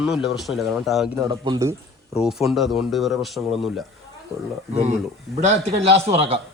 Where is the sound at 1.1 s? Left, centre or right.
Centre.